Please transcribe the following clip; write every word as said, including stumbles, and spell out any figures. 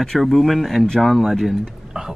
Metro Boomin and John Legend. Oh.